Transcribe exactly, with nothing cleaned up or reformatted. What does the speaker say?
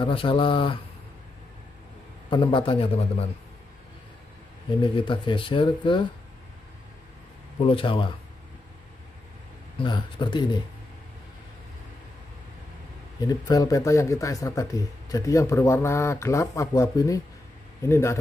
Karena salah penempatannya teman-teman. Ini kita geser ke Pulau Jawa. Nah, seperti ini. Ini file peta yang kita ekstrak tadi. Jadi yang berwarna gelap abu-abu ini, ini tidak ada.